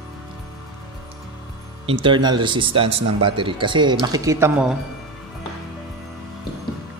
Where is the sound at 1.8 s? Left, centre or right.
Centre.